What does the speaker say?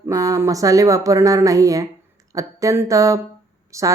मसाले वापरणार नाही आहे. अत्यंत.